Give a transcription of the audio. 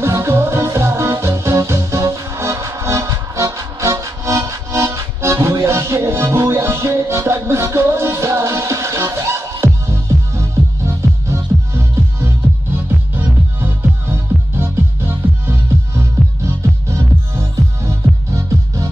Bez końca. Bujam się, bujam się, tak bez końca.